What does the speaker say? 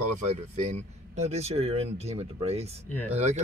Qualified with Finn. Now this year you're in the team with the Brace. Yeah. Like,